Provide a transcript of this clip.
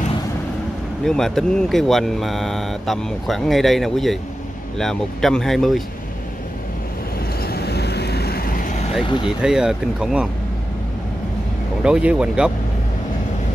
Nếu mà tính cái hoành mà tầm khoảng ngay đây nè quý vị là 120. Đây quý vị thấy kinh khủng không? Còn đối với hoành gốc.